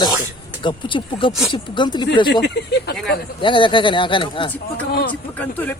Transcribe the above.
గప్పు chip గప్పు chip గంతులు ఇప్పుడు వేసుకో. ఏం కదా, కానీ కానీ. చిప్పు కప్పు చిప్పు కంతులు.